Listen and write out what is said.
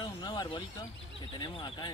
Un nuevo arbolito que tenemos acá en